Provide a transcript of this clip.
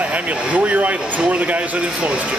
Emulate. Who were your idols? Who were the guys that influenced you?